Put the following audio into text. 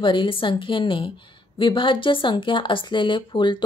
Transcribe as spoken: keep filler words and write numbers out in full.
वरील संख्येने विभाज्य संख्या असलेले फूल.